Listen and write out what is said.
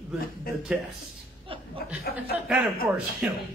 the test. And of course, you know,